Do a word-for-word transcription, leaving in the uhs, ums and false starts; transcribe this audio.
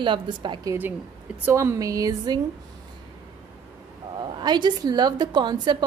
Love this packaging. It's so amazing. Uh, I just love the concept.